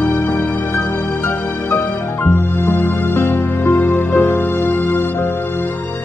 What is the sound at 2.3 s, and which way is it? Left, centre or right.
Music, left.